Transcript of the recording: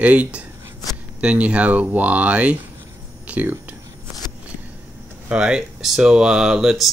8, then you have a y cubed. Alright, so let's